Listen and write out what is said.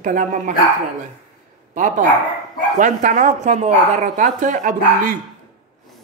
Peleas más magistrales. Papa, cuéntanos cuando derrotaste a Bruce Lee.